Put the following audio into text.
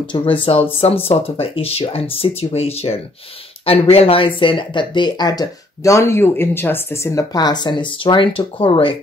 To resolve some sort of an issue and situation, and realizing that they had done you injustice in the past and is trying to correct.